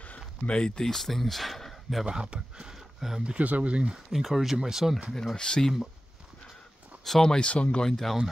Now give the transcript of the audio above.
made these things never happen, because I was encouraging my son. You know, I saw my son going down.